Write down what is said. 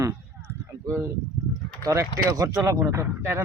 আমি কই, তোর 1 টাকা খরচ লাগবো না, তোর।